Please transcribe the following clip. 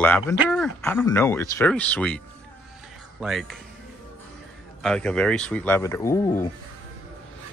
Lavender? I don't know. It's very sweet. Like a very sweet lavender. Ooh.